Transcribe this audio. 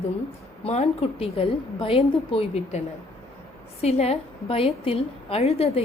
மான்குட்டிகள் பயந்து போய்விட்டன. சில பயத்தில் அழுததை.